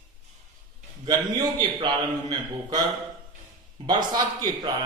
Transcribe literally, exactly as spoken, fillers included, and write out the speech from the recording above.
गर्मियों के प्रारंभ में बोकर बरसात के प्रारंभ।